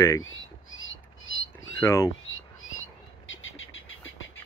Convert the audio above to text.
Big. So.